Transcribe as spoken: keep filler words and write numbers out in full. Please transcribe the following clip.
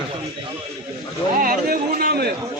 હા, હરદેવ, શું નામ હે?